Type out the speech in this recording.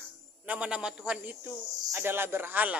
Nama-nama Tuhan itu adalah berhala.